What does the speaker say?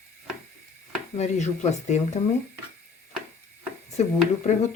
Наріжу пластинками. Цибулю приготую.